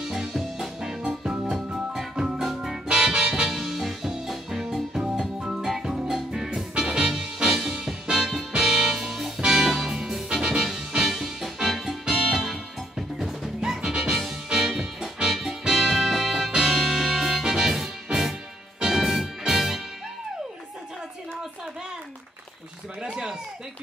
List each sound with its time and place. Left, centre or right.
0.0 s music: centre
2.9 s music: centre
3.4 s music: centre
14.5 s music: centre
23.0 s a sound: centre